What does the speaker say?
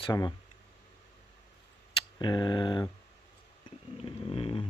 Саме.